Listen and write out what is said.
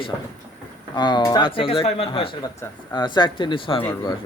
ও আচ্ছা, 4 থেকে 6 মাস বয়সের বাচ্চা। 4 থেকে 6 মাস বয়স।